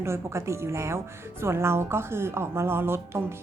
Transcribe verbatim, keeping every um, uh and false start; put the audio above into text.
โดยปกติอยู่แล้ว ส่วนเราก็คือออกมารอรถตรง